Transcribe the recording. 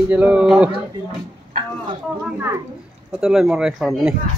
Hello. Hotel lai marai farm ni.